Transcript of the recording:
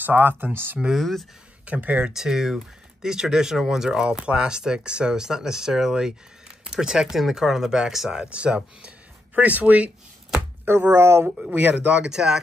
Soft and smooth compared to these traditional ones are all plastic, so it's not necessarily protecting the card on the backside. So pretty sweet. Overall, we had a dog attack.